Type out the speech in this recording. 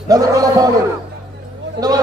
Pedakurapadu.